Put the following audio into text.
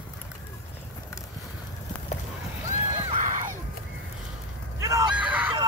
Get up! Get